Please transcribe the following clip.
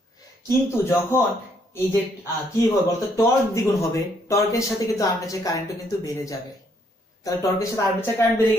কিন্তু যখন এই যে কি হবে বলতো, টর্ক দ্বিগুণ হবে, টর্কের সাথে কিন্তু আর্মেচার কারেন্টও কিন্তু বেড়ে যাবে। তাহলে টর্কের সাথে আর্মেচার কারেন্ট বেড়ে।